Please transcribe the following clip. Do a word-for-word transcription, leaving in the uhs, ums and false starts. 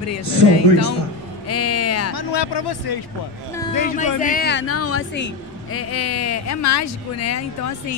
Né? Então, é... Mas não é pra vocês, pô. Desde Não, mas é, não, assim, é, é, é mágico, né? Então, assim,